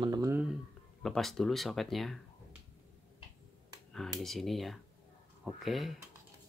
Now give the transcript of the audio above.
Teman-teman lepas dulu soketnya. Nah, di sini ya. Oke.